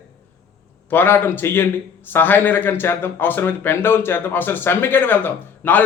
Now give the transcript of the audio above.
పోరాటం చెయ్యండి, సహాయ నిరాకరణ చేద్దాం, అవసరమైతే పెన్ డౌన్ చేద్దాం, అవసరం సమ్మెకైనా వెళ్దాం. 4.